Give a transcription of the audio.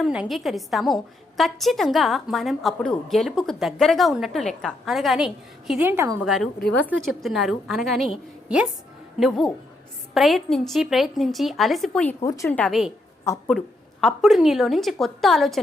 అంగీకరిస్తామో ఖచ్చితంగా మనం అప్పుడు గెలుపుకు దగ్గరగా ఉన్నట్టు లెక్క అనగానే, ఇదేంటి అమ్మమ్మగారు రివర్స్లో చెప్తున్నారు అనగానే, ఎస్, నువ్వు ప్రయత్నించి ప్రయత్నించి అలసిపోయి కూర్చుంటావే, అప్పుడు నీలో నుంచి కొత్త ఆలోచన.